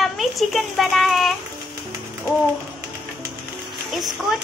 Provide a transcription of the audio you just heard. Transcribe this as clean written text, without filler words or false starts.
Yummy chicken बना है। ओह, इसको।